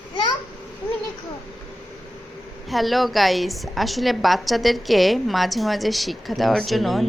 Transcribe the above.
Hello guys, আসলে বাচ্চাদেরকে মাঝে মাঝে শিক্ষা দেওয়ার জন্য।